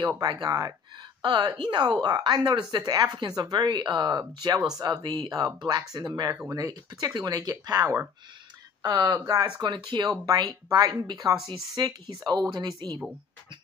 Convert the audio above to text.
By God. I noticed that the Africans are very jealous of the blacks in America, particularly when they get power. God's going to kill Biden because he's sick, he's old, and he's evil.